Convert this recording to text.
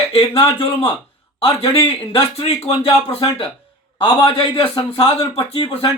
اینا ظلم، اور جیہڑی انڈسٹری 51%، آواجائی دے سنسادھن 25%۔